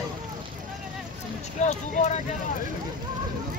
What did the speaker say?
Suv bor ekan.